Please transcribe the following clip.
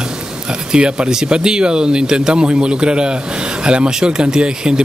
Actividad participativa donde intentamos involucrar a la mayor cantidad de gente.